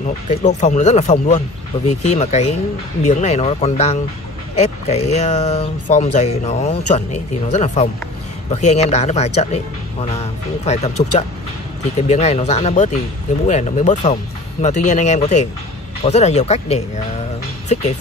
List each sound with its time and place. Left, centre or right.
0.0 s speech: left